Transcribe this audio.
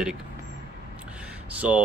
So.